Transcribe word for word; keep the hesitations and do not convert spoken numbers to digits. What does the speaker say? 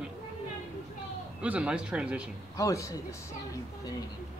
It was a nice transition. I would say the same thing.